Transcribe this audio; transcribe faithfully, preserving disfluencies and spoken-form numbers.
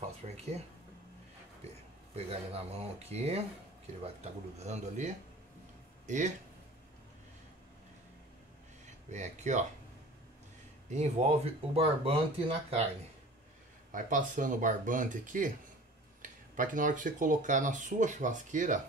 Passo por aqui. Pegar ele na mão aqui, que ele vai estar grudando ali. E vem aqui, ó. E envolve o barbante na carne. Vai passando o barbante aqui, para que na hora que você colocar na sua churrasqueira,